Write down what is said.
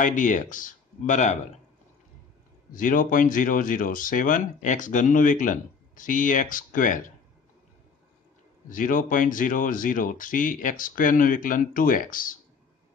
Dx બરાબર 0.007, x ઘનનું વિકલન three x square, 0.003, x સ્ક્વેરનું વિકલન ટુ એક્સ.